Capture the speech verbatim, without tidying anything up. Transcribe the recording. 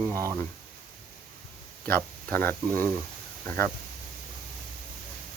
งอน จับถนัดมือนะครับ